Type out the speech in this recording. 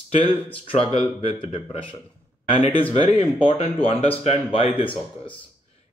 Still struggle with depression. And it is very important to understand why this occurs.